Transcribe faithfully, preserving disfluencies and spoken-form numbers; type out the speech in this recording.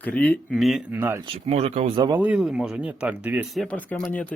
Кримінальчик. Може, кого завалили, може, ні. Так, две сепарские монеты.